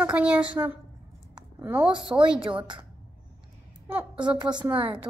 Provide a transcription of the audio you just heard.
Конечно, но сойдет. Ну, запасная.